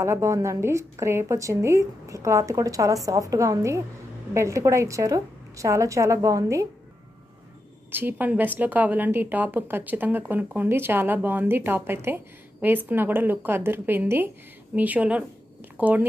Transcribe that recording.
చాలా బాగుందండి. క్రేప్ వచ్చింది, క్లాత్ కూడా చాలా సాఫ్ట్గా ఉంది, బెల్ట్ కూడా ఇచ్చారు. చాలా చాలా బాగుంది. చీప్ అండ్ బెస్ట్లో కావాలంటే ఈ టాప్ ఖచ్చితంగా కొనుక్కోండి. చాలా బాగుంది టాప్ అయితే, వేసుకున్నా కూడా లుక్ అదిరిపోయింది. మీషోలో కోడ్ని.